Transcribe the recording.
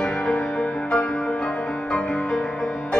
(no speech)